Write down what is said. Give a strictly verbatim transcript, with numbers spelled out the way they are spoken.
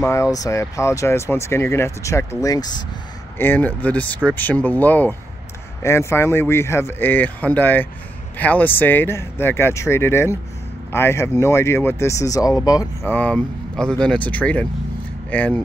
Miles. I apologize once again. You're gonna have to check the links in the description below. And finally, we have a Hyundai Palisade that got traded in. I have no idea what this is all about, um, other than it's a trade-in. And